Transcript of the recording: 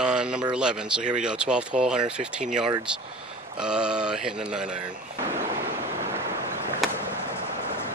On number 11, so here we go, 12th hole, 115 yards, hitting a 9-iron.